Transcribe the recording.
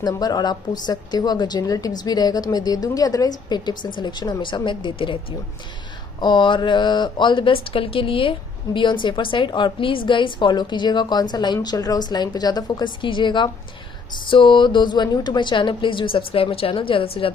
Number, और आप पूछ सकते हो। अगर जनरल टिप्स भी रहेगा तो मैं दे दूंगी, otherwise paid tips and selection हमेशा मैं देते रहती हूँ। और all the best कल के लिए, be on safer side. और please guys follow कीजिएगा, कौन सा लाइन चल रहा है उस लाइन पे ज़्यादा फोकस कीजिएगा। So those who are new to my channel, please do subscribe my channel, ज़्यादा से ज़्यादा।